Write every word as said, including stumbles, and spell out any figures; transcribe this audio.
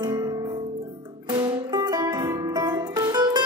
(no speech)